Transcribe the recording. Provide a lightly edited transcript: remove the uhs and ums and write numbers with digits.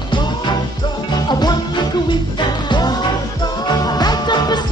I one little whip now. I light up a